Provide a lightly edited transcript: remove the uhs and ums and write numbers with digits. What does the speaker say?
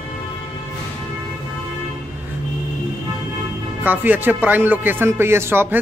काफ़ी अच्छे prime location पे ये शॉप है।